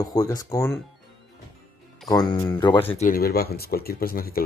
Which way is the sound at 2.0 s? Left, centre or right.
Centre.